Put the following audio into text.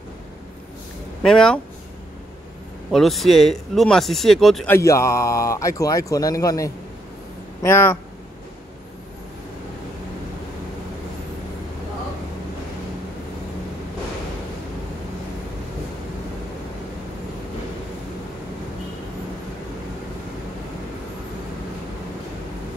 喵喵，我都四个，你嘛是四个，哎呀，爱困爱困啊！你看呢，喵。